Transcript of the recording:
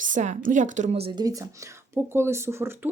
Все. Ну як тормозить? Дивіться, по колесу фортуни.